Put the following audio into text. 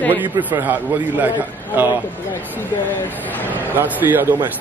What do you prefer? What do you like? I like the black sea bass. That's the domestic.